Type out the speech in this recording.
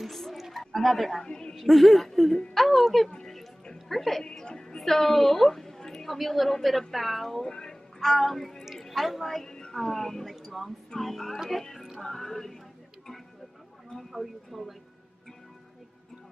Another aunt. She's in the back. Oh, okay. Perfect. So, tell me a little bit about. I like long sleeve. Okay. I don't know how you call like.